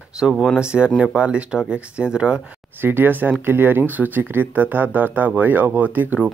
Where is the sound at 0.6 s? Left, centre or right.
Centre.